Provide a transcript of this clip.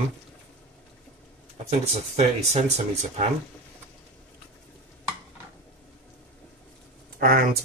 I think it's a 30 centimetre pan. And